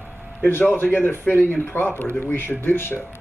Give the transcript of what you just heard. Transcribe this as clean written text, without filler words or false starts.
It is altogether fitting and proper that we should do so.